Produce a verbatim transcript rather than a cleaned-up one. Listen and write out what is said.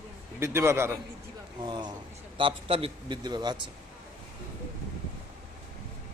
বৃদ্ধি পাবে আরো। বৃদ্ধি পাবে। ও, তাপটা বৃদ্ধি পাবে, আচ্ছা।